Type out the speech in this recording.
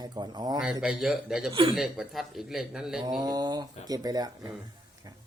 ให้ก่อนอ๋อ ให้ไปเยอะเดี๋ยวจะเป็นเลขประทัดอีกเลขนั้นเลข อ๋อ นี้อีก เก็บไปแล้ว อืม ครับ